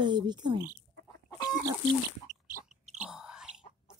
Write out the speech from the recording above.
Baby, come here. Puppy. Boy.